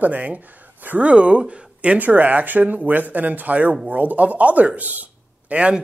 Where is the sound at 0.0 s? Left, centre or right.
Right.